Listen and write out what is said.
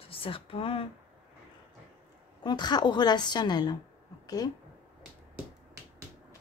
Serpent. Contrat au relationnel. Ok.